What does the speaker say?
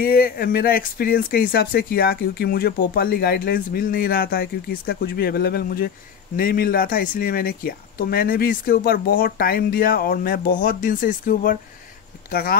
ये मेरा एक्सपीरियंस के हिसाब से किया, क्योंकि मुझे प्रॉपरली गाइडलाइंस मिल नहीं रहा था, क्योंकि इसका कुछ भी अवेलेबल मुझे नहीं मिल रहा था, इसलिए मैंने किया। तो मैंने भी इसके ऊपर बहुत टाइम दिया और मैं बहुत दिन से इसके ऊपर काम।